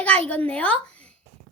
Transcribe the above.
제가 이겼네요.